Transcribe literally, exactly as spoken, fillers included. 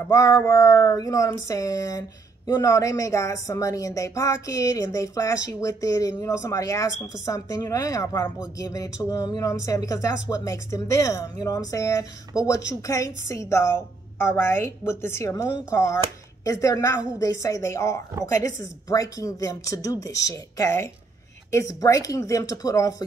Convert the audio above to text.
Borrower, you know what I'm saying? You know, they may got some money in their pocket and they flashy with it. And, you know, somebody ask them for something, you know, they ain't got a problem with giving it to them, you know what I'm saying? Because that's what makes them them, you know what I'm saying? But what you can't see, though, all right, with this here moon card, is they're not who they say they are, okay? This is breaking them to do this shit, okay? It's breaking them to put on for